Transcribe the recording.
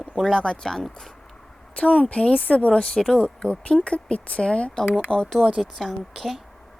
올라가지 않고. 처음 베이스 브러쉬로 이 핑크빛을 너무 어두워지지 않게.